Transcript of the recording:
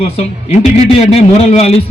కోసం ఇంటిగ్రిటీ అంటే moral values.